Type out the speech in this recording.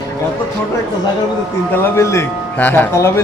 এত ছোট একটা জায়গার মধ্যে তিনতলা বিল্ডিং, হ্যাঁ। চারতলা।